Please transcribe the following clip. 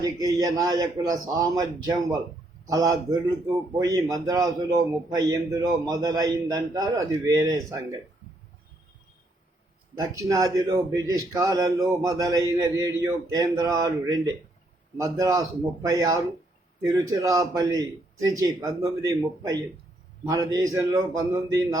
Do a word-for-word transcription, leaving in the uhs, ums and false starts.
రాజకీయ నాయకుల సామర్థ్యం వల్ల అలా దొర్లుతూ పోయి మద్రాసులో ముప్పై ఎనిమిదిలో మొదలైందంటారు. అది వేరే సంగతి. దక్షిణాదిలో బ్రిటిష్ కాలంలో మొదలైన రేడియో కేంద్రాలు రెండే. మద్రాసు ముప్పై ఆరు, తిరుచిరాపల్లి త్రిచి పంతొమ్మిది ముప్పై. మన దేశంలో పంతొమ్మిది.